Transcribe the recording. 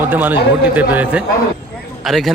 মধ্যে মানুষ ভোট দিতে পেরেছে। আর এখানে।